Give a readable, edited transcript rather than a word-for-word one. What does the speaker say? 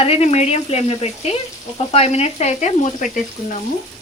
కర్రీని మీడియం ఫ్లేమ్లో పెట్టి ఒక 5 మినిట్స్ అయితే మూత పెట్టేసుకుందాము.